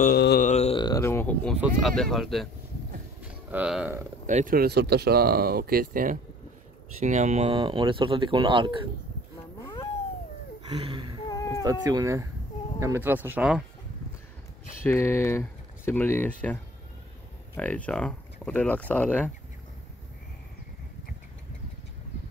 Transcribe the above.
Are un soț ADHD. Aici un resort așa, o chestie. Și ne-am un resort, adică un arc. O stațiune. Ne-am retras așa. Și suntem în liniște. Aici, o relaxare.